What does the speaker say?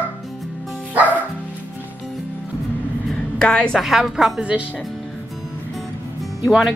Guys, I have a proposition. You want to